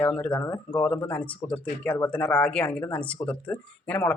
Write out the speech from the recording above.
ഇതാണ് ഗോതമ്പ് നനച്ച് കുതിർത്ത് വയ്ക്കുക. അതുപോലെ തന്നെ റാഗി ആണെങ്കിലും നനച്ച് കുതിർത്ത് ഇങ്ങനെ.